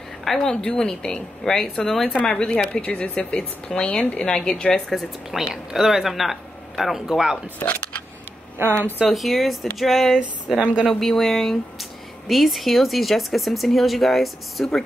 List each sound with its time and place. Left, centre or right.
0.2 s a sound: centre
0.5 s a woman's voice: centre
4.8 s speech: centre
7.6 s speech: left
8.5 s speech: right
9.0 s speech: centre
10.6 s speech: right
10.9 s speech: centre